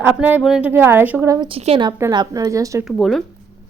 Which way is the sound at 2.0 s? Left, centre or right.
Right.